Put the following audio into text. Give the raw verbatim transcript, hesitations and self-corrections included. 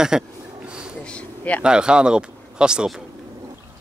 Dus, ja. Nou, we gaan erop. Gas erop.